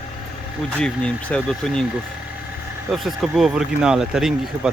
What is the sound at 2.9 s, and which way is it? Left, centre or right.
Speech, centre.